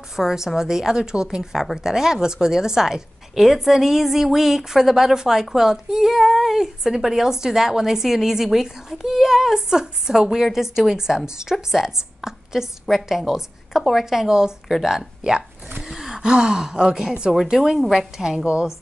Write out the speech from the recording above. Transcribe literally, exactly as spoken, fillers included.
For some of the other Tulipink fabric that I have. Let's go to the other side. It's an easy week for the butterfly quilt. Yay! Does anybody else do that when they see an easy week? They're like, yes! So we are just doing some strip sets, just rectangles. A couple rectangles, you're done. Yeah. Ah, okay, so we're doing rectangles.